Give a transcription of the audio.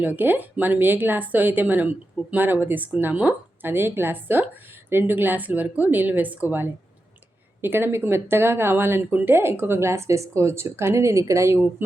లోకే మనం ఏ గ్లాస్తో అయితే మనం ఉప్మా రవ్వ తీసుకున్నామో అదే గ్లాస్తో 2 గ్లాసుల వరకు నీళ్ళు వేసుకోవాలి. ఇక్కడ మీకు మెత్తగా కావాలనుకుంటే ఇంకొక గ్లాస్ వేసుకోవచ్చు. కానీ నేను ఇక్కడ ఈ ఉప్మా